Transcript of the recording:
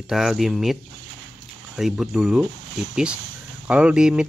Kita di mid ribut dulu tipis. Kalau di mid.